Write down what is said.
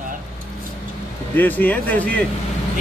देसी है, देसी है।